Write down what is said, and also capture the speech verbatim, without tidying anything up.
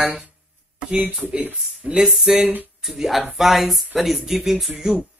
And heed to it. Listen to the advice that is given to you.